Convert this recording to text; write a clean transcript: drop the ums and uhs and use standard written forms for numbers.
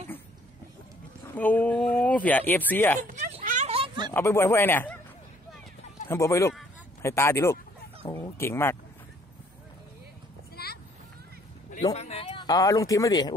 โอ้ เสีย เอฟซีอะ เอาไปบวชพวกไอ้เนี่ย ให้บวชไปลูก ให้ตาดิลูก โอ้ เก่งมาก ลุง อ๋อ ลุงทิมไม่ดิ